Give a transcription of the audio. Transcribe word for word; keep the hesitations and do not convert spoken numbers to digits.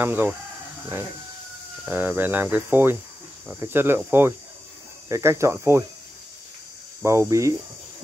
Năm rồi. Đấy. À, về làm cái phôi và cái chất lượng phôi, cái cách chọn phôi bầu bí.